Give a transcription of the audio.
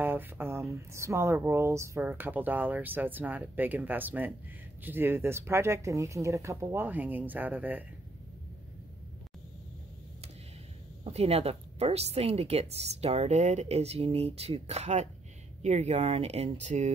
Smaller rolls for a couple dollars, so it's not a big investment to do this project, and you can get a couple wall hangings out of it. Okay, now the first thing to get started is you need to cut your yarn into